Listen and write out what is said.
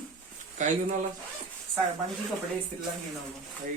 काय घेऊन आला? साहेबांची कपडे इस्त्रीला घेऊन आलो.